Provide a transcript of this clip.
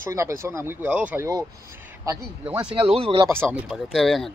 Soy una persona muy cuidadosa. Yo aquí les voy a enseñar lo único que le ha pasado, miren, para que ustedes vean aquí.